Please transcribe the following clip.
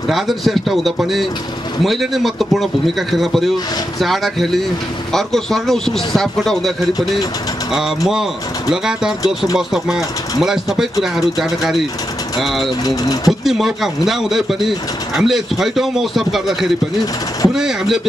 राजन श्रेष्ठ हुँदा पनि मैले नै महत्त्वपूर्ण भूमिका खेल्न पर्यो, चाडा खेलेँ। अर्को शरण सापकोटा हुँदाखेरि पनि म लगातार दोस्रो महोत्सवमा मलाई सबै कुराहरू जानकारी बुझ्ने मौका हुँदाहुँदै पनि हामीले छैटौँ महोत्सव गर्दाखेरि पनि कुनै हामीले।